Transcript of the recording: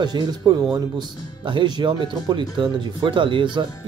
Passageiros por ônibus na região metropolitana de Fortaleza.